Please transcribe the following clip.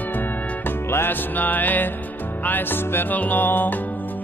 Last night I spent alone.